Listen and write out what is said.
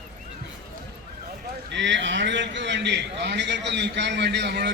ഈ ആളുകൾക്ക് വേണ്ടി, കാണികൾക്ക് നിൽക്കാൻ വേണ്ടി നമ്മൾ.